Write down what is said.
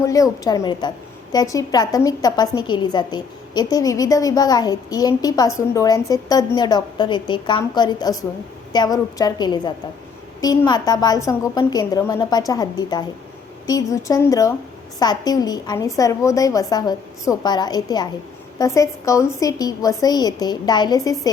विनामूल्य उपचार मिळतात. त्याची प्राथमिक तपासणी केली जाते. येथे विविध विभाग आहेत. ENTपासून डोळ्यांचे तज्ज्ञ डॉक्टर येथे काम करीत असून त्यावर उपचार केले जातात. 3 माता बालसंगोपन केंद्र मनपाच्या हद्दीत आहे. ती जुचंद्र, सातिवली आणि सर्वोदय वसाहत, सोपारा येथे आहे. तसेच कौल सिटी, वसई येथे डायलिसिस.